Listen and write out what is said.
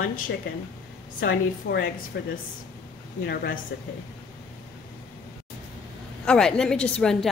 One chicken, so I need 4 eggs for this, recipe. All right, let me just run down.